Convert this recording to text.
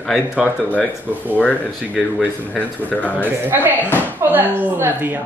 I talked to Lex before and she gave away some hints with her eyes. Okay, hold up, hold up.